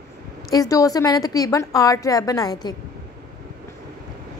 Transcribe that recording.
इस डो से मैंने तकरीबन 8 रैप बनाए थे।